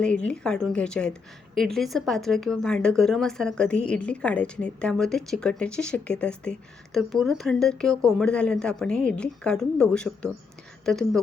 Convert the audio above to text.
इडली काढून घ्यायची आहेत. इडलीचं पात्र किंवा भांडं गरम असताना कधीही इडली काढायची नाही, त्यामुळे ते चिकटण्याची शक्यता असते. तर पूर्ण थंड किंवा कोमट झाल्यानंतर आपण हे इडली काढून बघू शकतो. तर तुम्ही